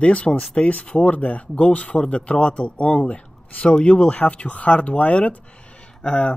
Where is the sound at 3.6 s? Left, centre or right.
Left.